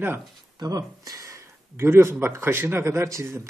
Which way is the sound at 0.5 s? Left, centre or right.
Right.